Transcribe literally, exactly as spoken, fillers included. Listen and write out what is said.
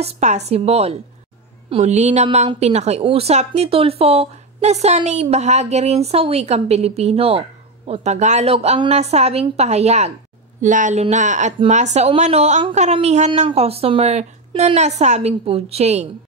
As possible. Muli namang pinakiusap ni Tulfo na sana ibahagi rin sa wikang Pilipino o Tagalog ang nasabing pahayag, lalo na at masa umano ang karamihan ng customer na nasabing food chain.